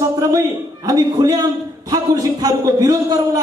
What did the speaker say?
सत्रमै हामी खुलेआम ठाकुर सिंह थारूको विरोध गरौँला।